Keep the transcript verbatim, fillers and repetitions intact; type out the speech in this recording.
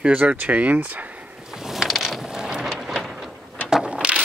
Here's our chains.